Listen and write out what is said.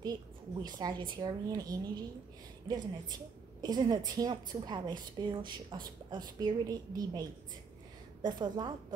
With Sagittarian energy, it is an attempt to have a spirited debate. The